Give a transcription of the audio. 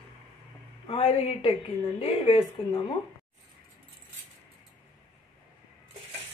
Oil heat ఎక్కిందండి, వేసుకుందాము.